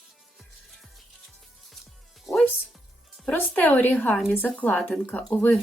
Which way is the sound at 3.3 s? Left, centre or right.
Left.